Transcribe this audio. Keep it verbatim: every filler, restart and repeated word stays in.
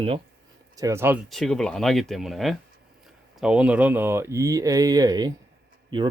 제가 자주 취급을 안 하기 때문에. 자, 오늘은 어, EAA.